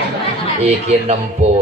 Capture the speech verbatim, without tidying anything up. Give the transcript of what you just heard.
Iki nempo.